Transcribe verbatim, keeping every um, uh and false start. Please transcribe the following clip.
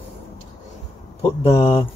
Put the